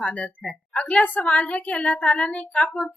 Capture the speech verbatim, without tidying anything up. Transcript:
है। अगला सवाल है कि अल्लाह ताला ने कब और।